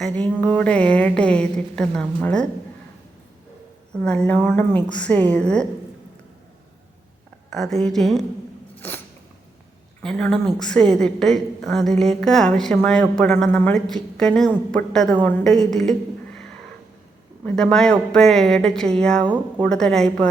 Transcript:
അരിയും കൂടെ ആഡ് ചെയ്തിട്ട് നമ്മൾ നല്ലോണം മിക്സ് ചെയ്ത് അതിന് നല്ലോണം മിക്സ് ചെയ്തിട്ട് അതിലേക്ക് ആവശ്യമായ ഉപ്പിടണം. നമ്മൾ ചിക്കന് ഉപ്പിട്ടത് കൊണ്ട് ഇതിൽ മിതമായ ഉപ്പേ ആഡ് ചെയ്യാവൂ, കൂടുതലായി.